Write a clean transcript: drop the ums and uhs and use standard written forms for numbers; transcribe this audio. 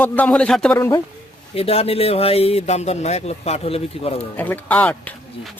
কত দাম হলে ছাড়তে পারবেন ভাই? এটা নিলে ভাই দাম দর না, 1,08,000 হলে বিক্রি করা যাবে। 1,08,000। জি।